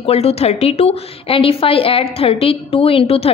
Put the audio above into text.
Equal to 32, and if I add 32 into